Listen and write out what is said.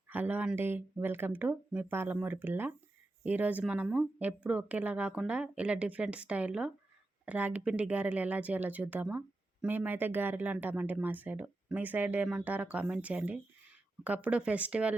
Hello అండి, welcome to మీ పాలమూరి పిల్ల. ఈరోజు మనము ఎప్పుడు ఒకేలా కాకుండా ఇలా డిఫరెంట్ స్టైల్లో రాగిపిండి గారెలు ఎలా చేయాలో చూద్దామా. మేమైతే గారెలు అంటామండి మా సైడు. మీ సైడ్ ఏమంటారో కామెంట్ చేయండి. ఒకప్పుడు ఫెస్టివల్.